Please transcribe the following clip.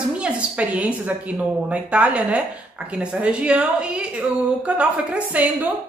Minhas experiências aqui na Itália, né? Aqui nessa região, e o canal foi crescendo.